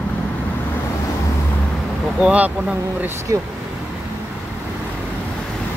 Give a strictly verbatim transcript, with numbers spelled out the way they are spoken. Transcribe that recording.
Kukuha ako ng rescue.